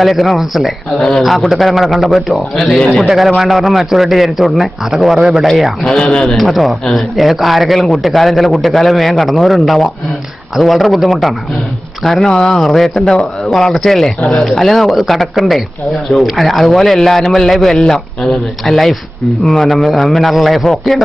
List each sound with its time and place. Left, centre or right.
0.0 s a man's voice: centre
0.9 s speech: centre
1.2 s a man's voice: centre
2.8 s speech: centre
3.3 s a man's voice: centre
5.9 s speech: centre
6.3 s a man's voice: centre
12.3 s speech: centre
12.5 s a man's voice: centre